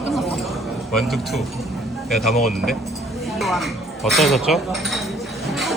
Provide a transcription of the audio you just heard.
완뚝 2. 내가 다 먹었는데? 어떠셨죠?